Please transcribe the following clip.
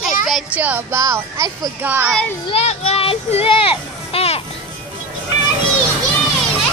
Adventure about? I forgot. I look.